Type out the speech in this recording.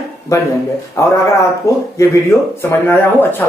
बन जाएंगे। और अगर आपको ये वीडियो समझ में आया हो, अच्छा।